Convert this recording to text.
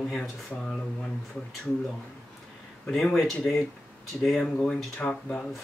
Have to follow one for too long. But anyway, today I'm going to talk about the